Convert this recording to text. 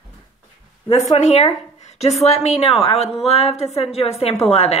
This one here, just let me know. I would love to send you a sample of it.